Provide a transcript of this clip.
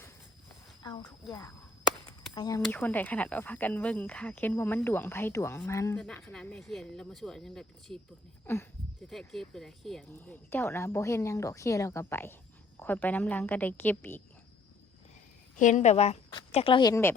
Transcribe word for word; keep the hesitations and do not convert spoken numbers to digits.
เอาทุกอย่างก็ยังมีคนได้ขนาดว่าพากันเบิ่งค่ะเห็นว่ามันดวงไผดวงมัน แต่ณขนาดแม่เขียนเรามาสวนยังได้เป็นชีพพวกนี้ อืม จะแท้เก็บเลยนะเขียนบ่เห็น เจ้านะบ่เห็นหยังดอกเคียแล้วก็ไปคอยไปน้ำลังก็ได้เก็บอีก เห็นแบบว่าจักเราเห็นแบบ